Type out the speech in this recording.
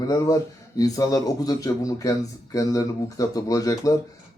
Var. İnsanlar okudukça bunu kendilerini bu kitapta bulacaklar.